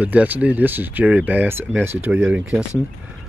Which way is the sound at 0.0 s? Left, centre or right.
Centre.